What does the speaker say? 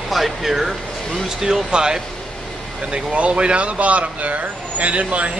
Pipe here, smooth steel pipe, and they go all the way down the bottom there. And in my